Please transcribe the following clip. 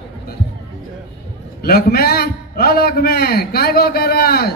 लखम्या, अ लखम्या, काय गो करस?